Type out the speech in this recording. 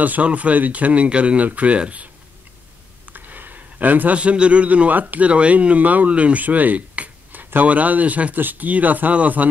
Sálfræðikenningarinnar hver. En þar sem þeir urðu nú allir á einu máli um Svejk, þá er aðeins hægt að skýra það á þann.